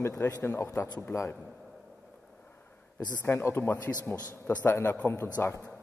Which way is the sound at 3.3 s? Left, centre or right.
Left.